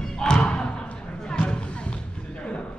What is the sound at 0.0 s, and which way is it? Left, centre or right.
Thump, centre.